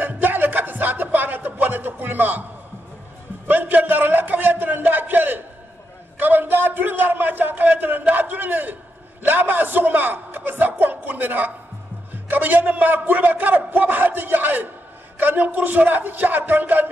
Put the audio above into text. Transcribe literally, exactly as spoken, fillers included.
N daɣili ka ti zaa ti paana ti bɔni ti kuli maa. Bin kpɛ ŋariŋ la ka bi yɛli ti ni daa kpɛli, ka bin daa duli ŋariŋ maa chaŋ ka bi yɛli ti ni daa duli li laa maa zuɣu maa, ka bi za kom kundi na, ka bi yɛn nim maa guliba ka di bɔbi hali ti yaɣi, ka ninkuri so daa ti chaɣa tangali.